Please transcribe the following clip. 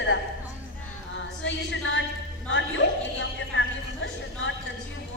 కదా? So you should not, not you, any of your family members should not consume.